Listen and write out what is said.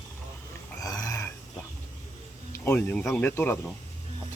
아, 오늘 영상 몇 도라더노?